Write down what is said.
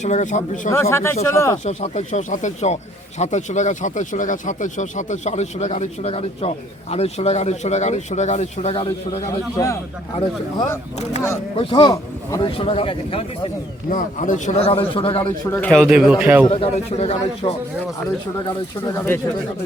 টাকা 2600, 2600, 2700, 2700, 2700, 2700 টাকা, 2700 টাকা, 2700, 2700, 250 টাকা, 250 টাকা, 250, 250 টাকা, 250 টাকা, 250 টাকা, 250 টাকা, 250 টাকা, 250, 250, হ্যাঁ কইছ 250 টাকা না, 250 টাকা, 250 টাকা, 250 টাকা। খেও দেবো, খেও। 250 টাকা, 250, 250 টাকা, 250 টাকা, 250 টাকা।